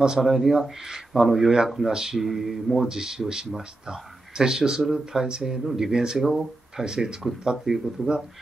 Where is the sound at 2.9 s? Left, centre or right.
Centre.